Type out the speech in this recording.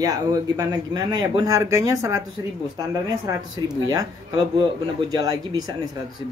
Ya, gimana ya Bun, harganya 100.000, standarnya 100.000 ya. Kalau Bunda mau jual lagi bisa nih 100.000.